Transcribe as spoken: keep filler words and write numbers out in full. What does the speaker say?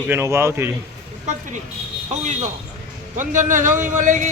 રૂપિયાનો ભાવ થયો છે. એકત્રીસ, છવ્વીસો, પંદર ને છવ્વીસમાં લઈ ગઈ.